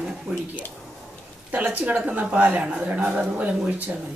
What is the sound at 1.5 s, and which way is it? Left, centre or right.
Speech, right.